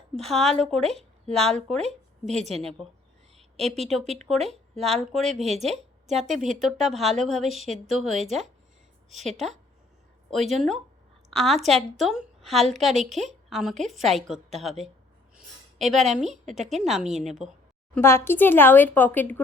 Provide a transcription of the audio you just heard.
ভালো করে লাল করে ভেজে নেব। এপিট ওপিট করে লাল করে ভেজে যাতে ভেতরটা ভালোভাবে সেদ্ধ হয়ে যায় সেটা, ওই জন্য আঁচ একদম হালকা রেখে আমাকে ফ্রাই করতে হবে। এবার আমি এটাকে নামিয়ে নেব। বাকি যে লাউয়ের পকেটগুলো।